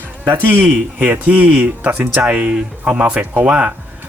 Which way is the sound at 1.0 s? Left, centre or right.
Right.